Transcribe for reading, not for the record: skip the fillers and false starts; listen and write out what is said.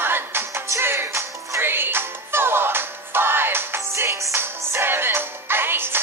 1, 2, 3, 4, 5, 6, 7, 8.